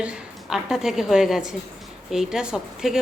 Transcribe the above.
8টা থেকে হয়ে গেছে। এইটা সব থেকে।